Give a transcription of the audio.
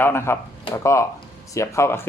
นะครับ แล้วก็เสียบเข้ากับ